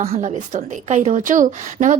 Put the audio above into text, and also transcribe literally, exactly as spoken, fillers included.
లభిస్తుంది. ఇక ఈరోజు నవ.